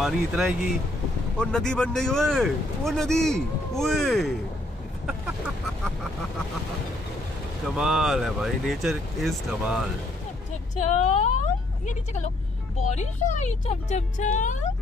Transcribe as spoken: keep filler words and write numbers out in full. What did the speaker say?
पानी इतना है कि और नदी बन गई। ओए वो नदी, ओए कमाल है भाई, नेचर is कमाल। छम छम छम, ये नीचे कर लो, बारिश आई, छम छम छम।